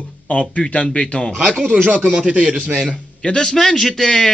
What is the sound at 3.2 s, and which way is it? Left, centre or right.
A man's voice, centre.